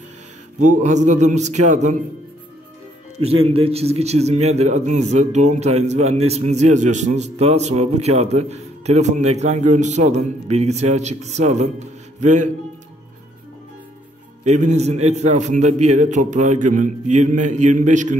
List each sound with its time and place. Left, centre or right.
0.6 s a man's voice: right
3.2 s a man's voice: right
14.4 s a man's voice: right